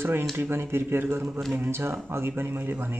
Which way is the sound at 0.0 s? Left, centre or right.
Right.